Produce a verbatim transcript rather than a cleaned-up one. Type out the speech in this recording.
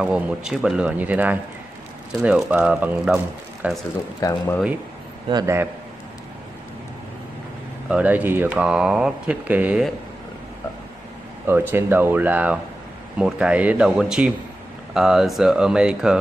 Gồm một chiếc bật lửa như thế này, chất liệu uh, bằng đồng, càng sử dụng càng mới, rất là đẹp. Ở đây thì có thiết kế ở trên đầu là một cái đầu con chim uh, The America.